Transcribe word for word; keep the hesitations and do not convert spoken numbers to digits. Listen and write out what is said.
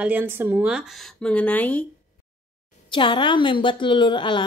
Kalian semua mengenai cara membuat lulur alami.